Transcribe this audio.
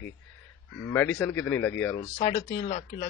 Medicine कितनी लगी हारून? 3.5 लाख की।